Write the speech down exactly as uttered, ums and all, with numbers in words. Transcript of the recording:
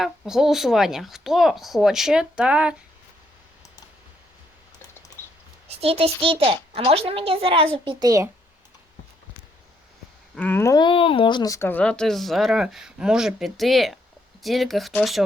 Голосування. Хто хоче та Стійте, стійте, а можна мені зразу піти? Ну, можна сказати, зараз може піти тільки хтось.